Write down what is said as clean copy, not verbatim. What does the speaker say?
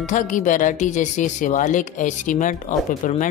की वैरायटी जैसे शिवालिक, एस्टीमेट और पेपरमेंट।